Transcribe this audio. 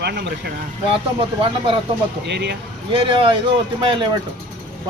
Ward number ಎಷ್ಟಣ್ಣ? 19, Ward number 19. Area? Area ಇದು Thimmaiah layout.